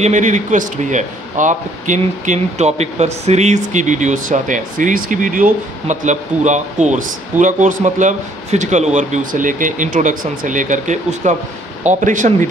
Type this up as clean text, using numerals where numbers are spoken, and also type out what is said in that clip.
ये मेरी रिक्वेस्ट भी है, आप किन किन टॉपिक पर सीरीज़ की वीडियोस चाहते हैं। सीरीज़ की वीडियो मतलब पूरा कोर्स, पूरा कोर्स मतलब फिजिकल ओवरव्यू से लेके इंट्रोडक्शन से लेकर के उसका ऑपरेशन भी।